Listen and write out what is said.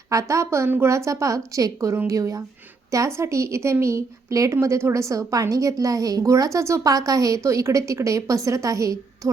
आता आपण गुळाचा पाक चेक करून घेऊया. त्यासाठी इथे मी प्लेटमध्ये थोडंसं पाणी घेतलं आहे. गुळाचा जो पाक आहे तो इकडे तिकडे पसरत आहे.